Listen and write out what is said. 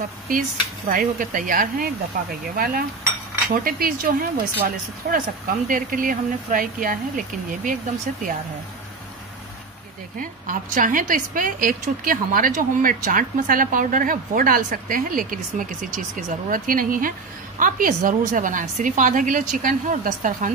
सब piece fry होकर तैयार हैं। एक दफ़ा का ये वाला छोटे पीस जो हैं वो इस वाले से थोड़ा सा कम देर के लिए हमने फ्राई किया है, लेकिन ये भी एकदम से तैयार है। ये देखें, आप चाहें तो इस पर एक चुटकी हमारा जो होममेड चाट मसाला पाउडर है वो डाल सकते हैं, लेकिन इसमें किसी चीज़ की ज़रूरत ही नहीं है। आप ये ज़रूर से बनाएं। सिर्फ आधा किलो चिकन है और दस्तरखान।